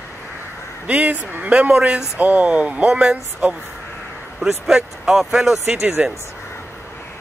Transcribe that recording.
These memories or moments of respect our fellow citizens.